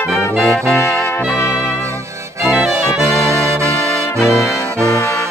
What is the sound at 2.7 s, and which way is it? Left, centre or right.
Music, right.